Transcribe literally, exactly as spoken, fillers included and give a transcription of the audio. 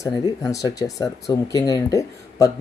అనేది కన్స్ట్రక్ట్ చేస్తారు. సో ముఖ్యంగా ఏంటంటే పద్మ.